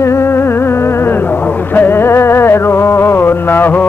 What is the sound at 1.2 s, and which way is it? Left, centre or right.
Music, left.